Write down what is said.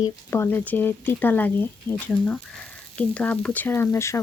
বলে যে তিতা লাগে এজন্য। কিন্তু আব্বু ছাড়া আমরা সব।